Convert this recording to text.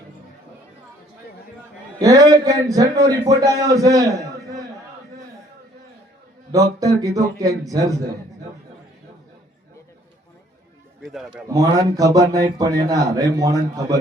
કે કેન્સર નો રિપોર્ટ આવ્યો છે. ડોક્ટર કીધું કેન્સર છે. મોણન ખબર નહીં, પણ એના હરે મોણન ખબર.